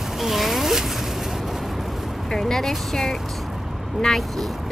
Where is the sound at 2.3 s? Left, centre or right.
Centre.